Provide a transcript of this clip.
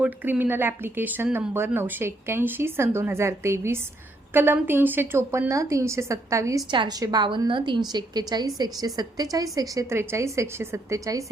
Criminal application number 981 सन 2023, कलम 354, 327, 452, 341, 147, 143, 147.